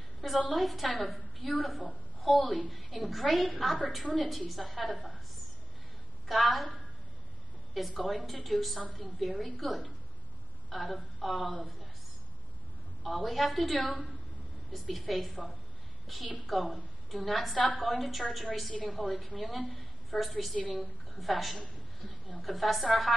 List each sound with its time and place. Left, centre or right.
0.5 s a woman's voice: centre
6.2 s a woman's voice: centre
13.0 s a woman's voice: centre